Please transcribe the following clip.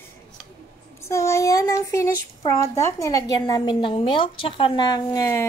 So, ayan ang finished product. Nilagyan namin ng milk tsaka ng